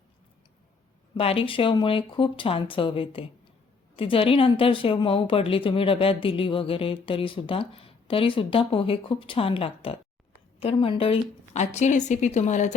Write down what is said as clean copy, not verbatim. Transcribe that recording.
बारीक शेवमुळे खूप छान चव येते. ती जरी नंतर शेव मऊ पडली, तुम्ही डब्यात दिली वगैरे तरीसुद्धा पोहे खूप छान लागतात. तर मंडळी, आजची रेसिपी तुम्हाला